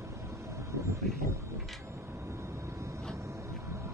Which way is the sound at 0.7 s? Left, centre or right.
Right.